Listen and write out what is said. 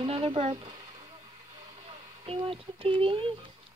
Another burp. You watching TV?